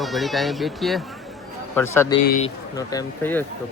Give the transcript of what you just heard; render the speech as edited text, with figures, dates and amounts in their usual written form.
ઘડીક અહીં બેઠીએ, પ્રસાદીનો ટાઈમ થયો છે તો.